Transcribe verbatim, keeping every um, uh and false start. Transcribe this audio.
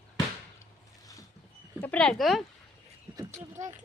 எப்படிடா இருக்கு?